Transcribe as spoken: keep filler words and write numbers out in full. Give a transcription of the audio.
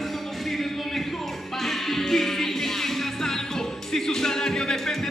Conocido es lo mejor. Es difícil que entiendas algo si su salario depende.